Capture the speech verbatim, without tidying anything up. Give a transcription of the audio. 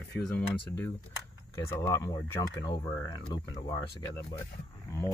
Confusing ones to do, because it's a lot more jumping over and looping the wires together, but more.